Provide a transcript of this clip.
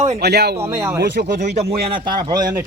અલ્યા તો અમે આવે. હું શું કહું છું, ઈ તો હું એના તારા ભળો એને.